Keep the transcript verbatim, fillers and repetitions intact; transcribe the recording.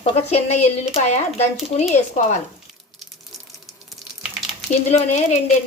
ఒక చిన్న ఎల్లుల్లిపాయ దంచుకుని వేసుకోవాలి. ఇందులోనే రెండు.